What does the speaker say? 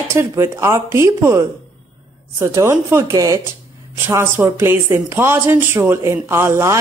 With our people. So don't forget, transport plays an important role in our life.